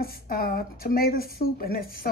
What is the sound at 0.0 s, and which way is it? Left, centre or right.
Speech, left.